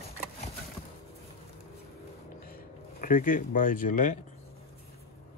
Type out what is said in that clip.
Cricut by Gillette.